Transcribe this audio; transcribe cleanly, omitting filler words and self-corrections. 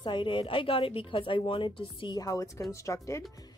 Excited. I got it because I wanted to see how it's constructed.